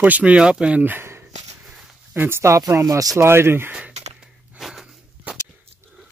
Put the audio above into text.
Push me up and stop from sliding.